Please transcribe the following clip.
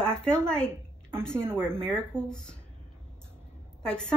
I feel like I'm seeing the word miracles. Like